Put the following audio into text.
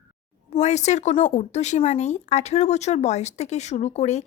বয়সের কোনো ঊর্ধ্বসীমা নেই। 18 বছর বয়স থেকে শুরু করে।